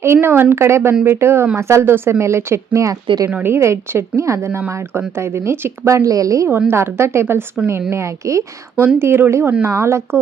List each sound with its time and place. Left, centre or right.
0.0 s speech: right
0.5 s speech: right
3.4 s speech: right
4.7 s speech: right
6.7 s speech: right
8.0 s a woman's voice: right
8.7 s speech: right
9.0 s speech: right